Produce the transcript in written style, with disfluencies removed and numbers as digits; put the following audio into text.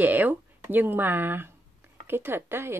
Dẻo nhưng mà cái thịt đó thì.